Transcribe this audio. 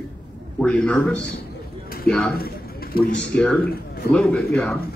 Were you nervous? Yeah. Were you scared? A little bit, yeah.